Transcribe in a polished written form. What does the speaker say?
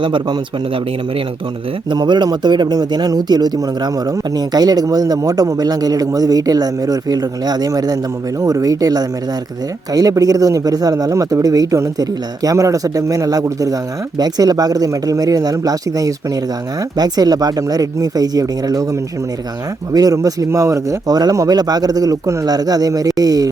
தான் பர்ஃபார்மன்ஸ் பண்ணுது அப்படிங்கிற மாதிரி எனக்கு தோணுது. இந்த மொபைலோட மொத்த வெயிட் அப்படின்னு பார்த்தீங்கன்னா 173 கிராம் வரும். பட் நீங்கள் கையில் எடுக்கும்போது, இந்த மோட்டோ மொபைல்லாம் கையில் எடுக்கும்போது வெயிட்டே இல்லாத மாதிரி ஒரு ஃபீல் இருக்கும் இல்லையா, அதே மாதிரி தான் இந்த மொபைலும் ஒரு வெயிட்டே இல்லாத மாதிரி தான் இருக்குது. கையில் பிடிக்கிறது கொஞ்சம் பெருசாக இருந்தாலும் மற்றபடி வெயிட் ஒன்றும் தெரியல. கேமராவோட செட்டப்புமே நல்லா கொடுத்துருக்காங்க. பேக் சைடில் பார்க்கறது மெட்டல் மாதிரி இருந்தாலும் பிளாஸ்டிக் தான் யூஸ் பண்ணியிருக்காங்க. பேக் சைடில் பாட்டமில் ரெட்மி 5G அப்படிங்கிற லோகோ மென்ஷன் பண்ணியிருக்காங்க. மொபைல் ரொம்ப ஸ்லிம்மாகவும் இருக்குது. ஓவராலாக மொபைலை பார்க்கறதுக்கு லுக்கும் நல்லா இருக்குது. அதே மாதிரி.